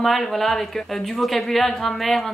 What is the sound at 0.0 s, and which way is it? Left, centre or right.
Speech, centre.